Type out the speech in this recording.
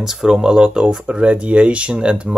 From a lot of radiation and